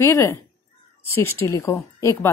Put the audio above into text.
फिर 60 लिखो। एक बात।